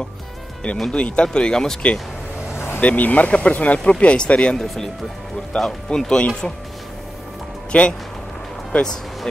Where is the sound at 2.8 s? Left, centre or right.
Left.